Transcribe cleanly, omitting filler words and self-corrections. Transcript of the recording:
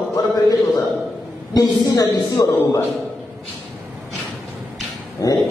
Wanapelekeshwa sana. DC na DC wanagombana.